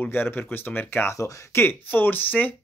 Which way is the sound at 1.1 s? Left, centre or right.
Left.